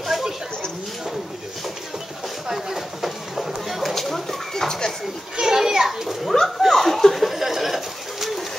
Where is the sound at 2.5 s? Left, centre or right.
Centre.